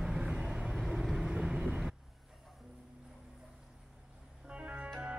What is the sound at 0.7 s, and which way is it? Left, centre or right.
Vehicle, centre.